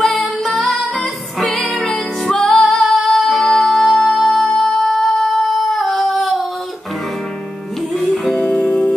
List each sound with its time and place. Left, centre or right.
0.0 s music: centre
1.4 s music: centre
8.4 s music: left